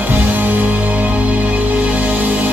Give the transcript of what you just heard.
(no speech)